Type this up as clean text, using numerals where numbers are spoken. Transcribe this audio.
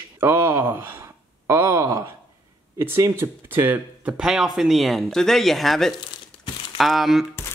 Oh, it seemed to pay off in the end. So there you have it.